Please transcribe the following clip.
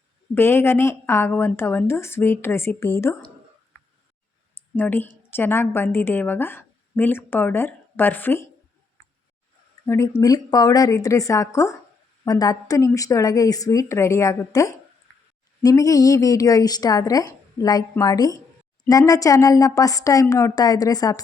ಬೇಗನೆ ಆಗುವಂಥ ಒಂದು ಸ್ವೀಟ್ ರೆಸಿಪಿ ಇದು. ನೋಡಿ, ಚೆನ್ನಾಗಿ ಬಂದಿದೆ ಇವಾಗ ಮಿಲ್ಕ್ ಪೌಡರ್ ಬರ್ಫಿ. ನೋಡಿ, ಮಿಲ್ಕ್ ಪೌಡರ್ ಇದ್ದರೆ ಸಾಕು, ಒಂದು 10 ನಿಮಿಷದೊಳಗೆ ಈ ಸ್ವೀಟ್ ರೆಡಿ ಆಗುತ್ತೆ. ನಿಮಗೆ ಈ ವಿಡಿಯೋ ಇಷ್ಟ ಆದರೆ ಲೈಕ್ ಮಾಡಿ. ನನ್ನ ಚಾನಲ್ನ ಫಸ್ಟ್ ಟೈಮ್ ನೋಡ್ತಾ ಇದ್ದರೆ.